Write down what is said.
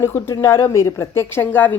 అనుకుంటున్నారో మీరు ప్రత్యక్షంగా.